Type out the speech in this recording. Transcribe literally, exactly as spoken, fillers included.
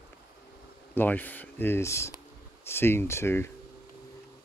Life is seen to.